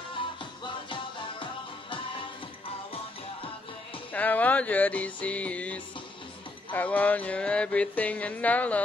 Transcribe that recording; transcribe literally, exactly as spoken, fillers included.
I want your disease. I want your everything and all.